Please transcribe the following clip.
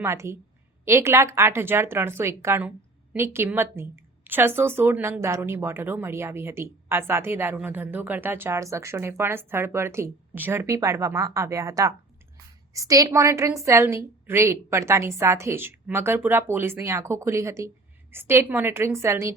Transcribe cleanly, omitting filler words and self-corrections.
માંથી 1,08,391ની કિંમતની 616 નંગ દારૂની બોટલો મળી આવી હતી. આ સાથે દારૂનો ધંધો કરતા ચાર શખ્સોને પણ સ્થળ પરથી ઝડપી પાડવામાં આવ્યા હતા. સ્ટેટ મોનિટરિંગ સેલની રેડ પડતાની સાથે જ મકરપુરા પોલીસની આંખો ખુલી હતી. સ્ટેટ મોનિટરિંગ સેલની